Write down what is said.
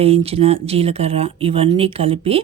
వేయించిన జీలకర్ర ఇవన్నీ కలిపి.